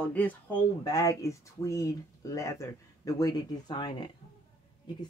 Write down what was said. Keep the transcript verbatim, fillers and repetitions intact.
This whole bag is tweed leather, the way they design it. You can